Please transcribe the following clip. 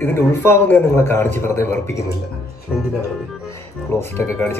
ഇതിന്റെ ഉൾഭാഗം ഞാൻ നിങ്ങളെ കാണിച്ച് വെറുതെ വെറുപ്പിക്കുന്നില്ല. എന്തിനാ വെറുതെ ക്ലോസറ്റൊക്കെ കാണിച്ച്.